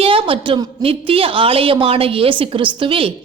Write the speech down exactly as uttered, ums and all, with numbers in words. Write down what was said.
மற்றும் நித்திய ஆலயமான இயேசு கிறிஸ்துவில்.